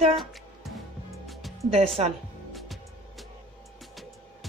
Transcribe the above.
De sal.